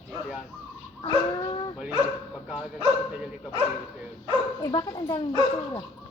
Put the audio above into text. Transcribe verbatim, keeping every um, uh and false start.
Dito yan. Ah, Malinis. Pagka nagpunta niya dito, malinis na yun. Eh bakit ang daming basura?